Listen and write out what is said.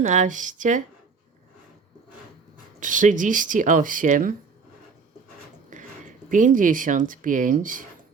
13, 38, 55.